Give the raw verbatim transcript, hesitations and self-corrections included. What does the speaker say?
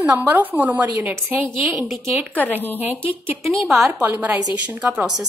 Number of monomer units हैं ये indicate कर रही हैं कि कितनी बार पॉलीमराइजेशन का प्रोसेस।